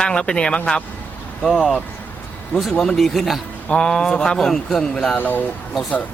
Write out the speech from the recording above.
ตั้งแล้วเป็นยังไงบ้างครับ ก็รู้สึกว่ามันดีขึ้นนะ อ๋อ รู้สึกว่า ครับผม เครื่องเวลาเรา